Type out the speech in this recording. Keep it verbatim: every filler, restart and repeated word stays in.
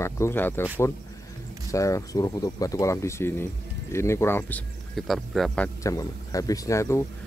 Agung, saya telepon, saya suruh untuk buat kolam di sini. Ini kurang lebih sekitar berapa jam, habisnya itu.